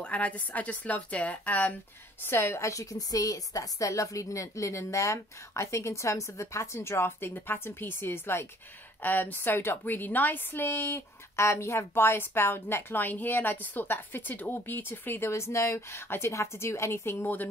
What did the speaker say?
And I just loved it. So as you can see, that's the lovely linen there. I think in terms of the pattern drafting, the pattern pieces like sewed up really nicely. You have bias bound neckline here, and I just thought that fitted all beautifully. There was no, I didn't have to do anything more than